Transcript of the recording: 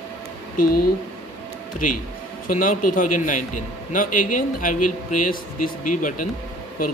2, 3. So now 2019. Now again I will press this B button for